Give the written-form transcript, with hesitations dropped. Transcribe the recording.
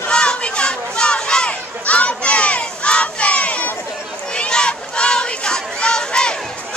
Ball, we got the ball, hey! Offense! Offense! We got the ball, we got the ball, hey!